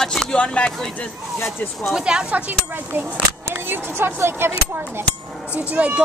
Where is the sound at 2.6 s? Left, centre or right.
Right.